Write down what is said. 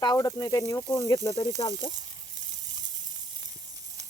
आवडत नाही त्यांनी उकळून घेतलं तरी चालतं.